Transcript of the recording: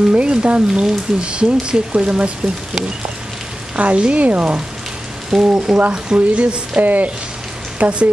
Meio da nuvem, gente, que coisa mais perfeita. Ali, ó, o arco-íris tá se